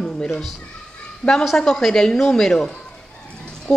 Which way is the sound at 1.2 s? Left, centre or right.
Left.